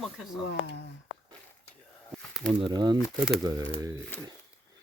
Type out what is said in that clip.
먹혔어. 오늘은 더덕을.